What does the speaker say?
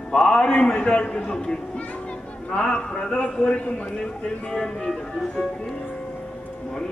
భారీ మెజారిటీతో గెలిచి నా ప్రజల కోరిక మన్నించండి అని మీ దగ్గరికి వచ్చి.